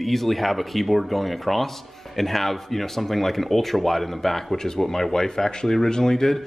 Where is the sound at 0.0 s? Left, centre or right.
Centre.